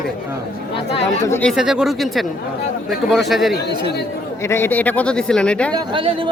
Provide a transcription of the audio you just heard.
আচ্ছা, দাম চলছে। এই সাইজের গরু কিনছেন? একটু বড় সাইজেরই। এটা এটা এটা কত দিছিলেন এটা?